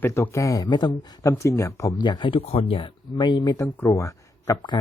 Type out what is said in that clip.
เป็นตัวแก้ไม่ต้องตามจริงอ่ะผมอยากให้ทุกคนเนี่ยไม่ต้องกลัวกับการ